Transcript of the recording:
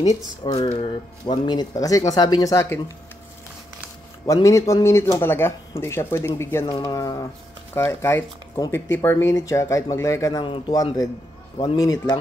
Minutes or 1 minute pa. Kasi kung sabi niya sa akin, 1 minute, 1 minute lang talaga. Hindi siya pwedeng bigyan ng mga kahit kung 50 per minute siya, kahit maglagay ka ng 200, 1 minute lang.